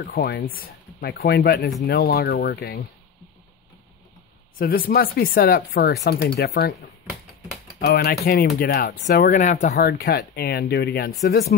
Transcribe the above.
Coins. My coin button is no longer working. So this must be set up for something different. Oh, and I can't even get out. So we're going to have to hard cut and do it again. So this